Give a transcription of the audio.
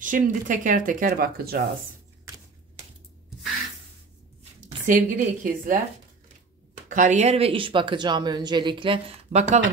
Şimdi teker teker bakacağız. Sevgili ikizler, kariyer ve iş bakacağım öncelikle. Bakalım.